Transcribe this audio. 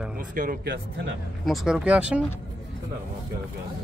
Мост коробка si tiniq. Мост коробка yaxshimi? Tiniq мост коробка si.